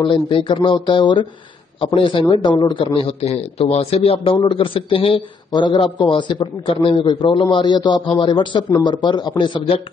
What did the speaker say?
Online पे करना होता है और अपने असाइनमेंट डाउनलोड करने होते हैं, तो वहां से भी आप डाउनलोड कर सकते हैं। और अगर आपको वहां से करने में कोई प्रॉब्लम आ रही है तो आप हमारे व्हाट्सएप नंबर पर अपने सब्जेक्ट।